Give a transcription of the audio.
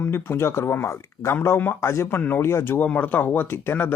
પૂજા કરવામાં આવી. ગામડાઓમાં આજે પણ નોળિયા જોવા મળતા હોવાથી તેના